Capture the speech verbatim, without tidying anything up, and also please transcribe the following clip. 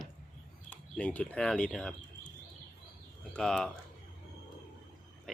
หนึ่งจุดห้า ลิตรนะครับ แล้วก็